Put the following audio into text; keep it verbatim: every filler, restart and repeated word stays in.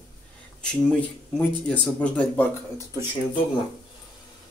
Очень мыть, мыть и освобождать бак. Это очень удобно.